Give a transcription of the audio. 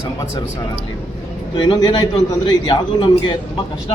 Sampath sir ಆಗಲಿ. So ಇನ್ನೊಂದು ಏನಾಯಿತು ಅಂತಂದರೆ, ಇದು ಯಾವುದು ನಮಗೆ ತುಂಬ ಕಷ್ಟ.